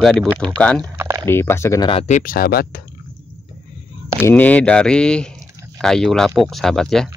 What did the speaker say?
Juga dibutuhkan di fase generatif sahabat. Ini dari kayu lapuk sahabat ya.